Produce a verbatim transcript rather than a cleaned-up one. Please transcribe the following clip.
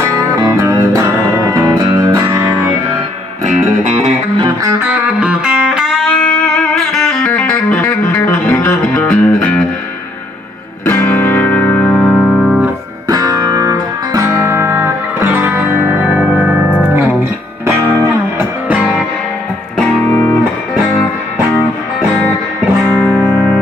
(no speech)